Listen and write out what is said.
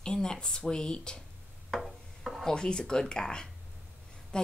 Isn't that sweet? Oh, he's a good guy.